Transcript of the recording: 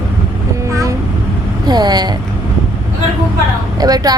হ্যাঁ, এবার একটু।